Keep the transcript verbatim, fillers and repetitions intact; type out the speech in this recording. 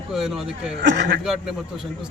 ಏನು ಅದಕ್ಕೆ ಉದ್ಘಾಟನೆ ಮತ್ತು ಶಂಕು.